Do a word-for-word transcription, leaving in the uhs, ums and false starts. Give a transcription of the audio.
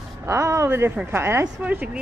All the different kinds. And I suppose you could